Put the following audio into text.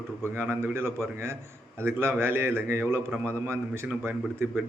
இருப்பாங்க. ஆனால் இந்த வீடியோவில் பாருங்கள், அதுக்கெல்லாம் வேலையே இல்லைங்க. எவ்வளோ பிரமாதமாக இந்த மிஷினை பயன்படுத்தி பெட்.